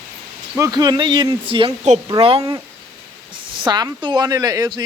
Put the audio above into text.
เมื่อคืนได้ยินเสียงกบร้องสามตัวนี่แหละ FC.